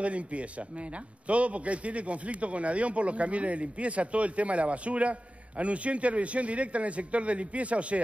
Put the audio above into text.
De limpieza. Mira. Todo porque tiene conflicto con Adión por los camiones de limpieza, todo el tema de la basura. Anunció intervención directa en el sector de limpieza, o sea,